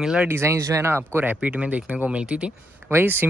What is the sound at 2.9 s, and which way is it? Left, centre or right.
Speech, right.